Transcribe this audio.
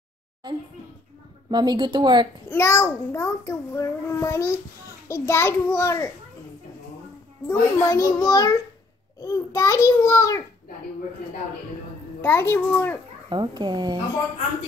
Mommy, go to work. No, not the work money. Daddy work. No money work. Daddy work. Daddy work na daw. Di na mag Daddy work. Okay. About auntie.